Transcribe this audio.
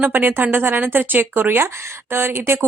पूर्णपणे थंड झाल्यानंतर चेक करूया. तर इथे.